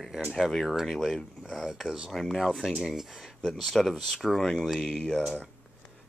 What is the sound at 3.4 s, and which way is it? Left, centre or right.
Speech, centre.